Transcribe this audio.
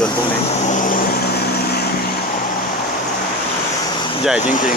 ยนต์พวกนี้ ใหญ่จริงๆ